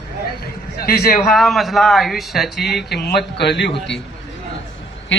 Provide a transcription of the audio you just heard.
की जेव्हा मजला आयुष्याची किंमत कळली होती. की.